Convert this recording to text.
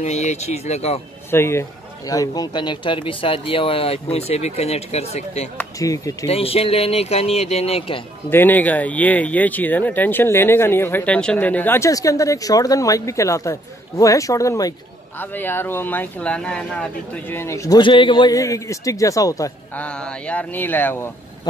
में ये चीज लगाओ। सही है। आईफोन कनेक्टर भी साथ दिया हुआ है, आईफोन से भी कनेक्ट कर सकते हैं। ठीक है, ठीक है। टेंशन लेने का नहीं है, देने का है। देने का है, ये चीज़ है ना, टेंशन लेने का नहीं है भाई, टेंशन देने का। अच्छा, इसके अंदर एक शॉटगन माइक भी कहलाता है, वो है शॉटगन माइक। अब यार वो माइक लाना है ना अभी तो जो है ना, वो जो एक स्टिक जैसा होता है। हाँ यार नहीं लाया वो।